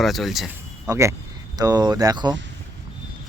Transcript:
করা চলছে। ওকে, তো দেখো।